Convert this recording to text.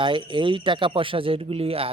এই টাকা পয়সা যেগুলি।